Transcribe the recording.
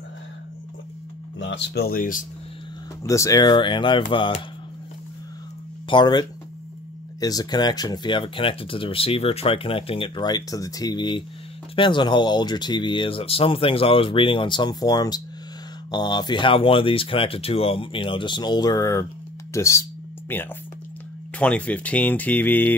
Not spill this air, and I've part of it is a connection. If you have it connected to the receiver, try connecting it right to the TV. Depends on how old your TV is. Some things I was reading on some forums, if you have one of these connected to you know, just an older, just, you know, 2015 TV